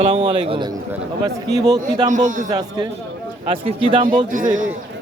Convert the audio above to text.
আসসালামু আলাইকুম। বাবা, কি দাম বলতেছে আজকে? আজকে কি দাম বলতেছে?